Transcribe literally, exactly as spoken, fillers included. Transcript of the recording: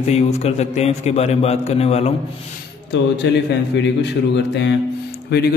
Use कर सकते हैं, इसके बारे में बात करने वाला हूँ। तो चलिए फ्रेंड्स, वीडियो को शुरू करते हैं। वीडियो को।